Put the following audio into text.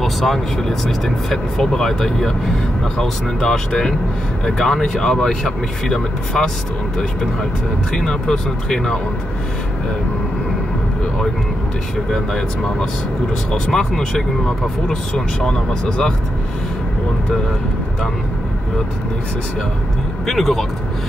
Auch sagen, ich will jetzt nicht den fetten Vorbereiter hier nach außen hin darstellen, gar nicht, aber ich habe mich viel damit befasst und ich bin halt Trainer, Personal Trainer und Eugen und ich, wir werden da jetzt mal was Gutes draus machen und schicken mir mal ein paar Fotos zu und schauen dann, was er sagt, und dann wird nächstes Jahr die Bühne gerockt.